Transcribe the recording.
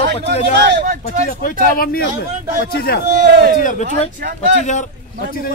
25,000, 25,000, कोई छाव नहीं है इसमें। 25,000, 25,000 बेचो भाई, 25,000, 25,000।